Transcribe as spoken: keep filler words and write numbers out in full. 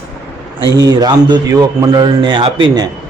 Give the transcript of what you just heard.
અહીં રામદૂત યુવક મંડળને આપીને.